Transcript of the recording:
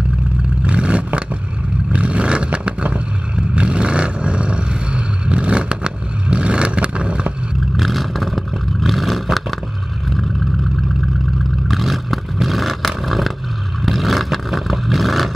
(no speech)